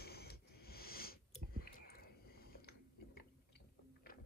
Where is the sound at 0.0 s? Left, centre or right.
Left.